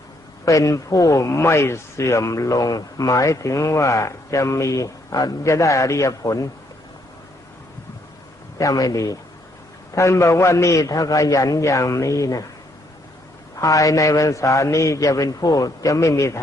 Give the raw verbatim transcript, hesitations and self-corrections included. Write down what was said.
เป็นผู้ไม่เสื่อมลงหมายถึงว่าจะมีจะได้อริยผล จะไม่ดี ท่านบอกว่านี่ถ้าขยันอย่างนี้นะ ภายในพรรษานี้จะเป็นผู้จะไม่มี